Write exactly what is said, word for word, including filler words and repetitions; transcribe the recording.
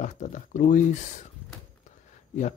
Carta da cruz e a